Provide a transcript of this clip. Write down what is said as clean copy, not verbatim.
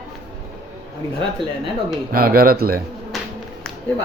आणि घरातले आहे ना डॉगी? हां, घरातलं आहे. हे.